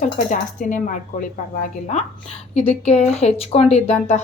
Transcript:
ಸ್ವಲ್ಪ ಜಾಸ್ತಿನೇ ಮಾಡ್ಕೊಳ್ಳಿ, ಪರವಾಗಿಲ್ಲ. ಇದಕ್ಕೆ ಹೆಚ್ಕೊಂಡಿದ್ದಂತಹ.